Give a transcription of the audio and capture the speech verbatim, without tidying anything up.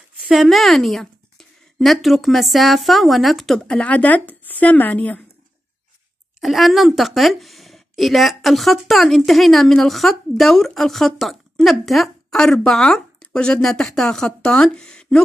ثمانية. نترك مسافة ونكتب العدد ثمانية. الآن ننتقل إلى الخطان، انتهينا من الخط، دور الخطان. نبدأ أربعة، وجدنا تحتها خطان.